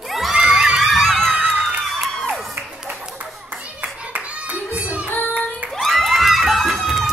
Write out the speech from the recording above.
Give me some money.